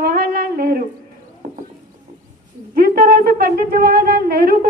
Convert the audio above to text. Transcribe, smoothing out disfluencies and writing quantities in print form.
जवाहरलाल नेहरू, जिस तरह से पंडित जवाहरलाल नेहरू को।